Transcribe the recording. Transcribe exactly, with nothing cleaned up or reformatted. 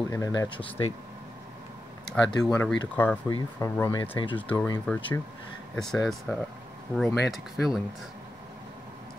In a natural state. I do want to read a card for you from Romance Angels, Doreen Virtue. It says, uh, romantic feelings.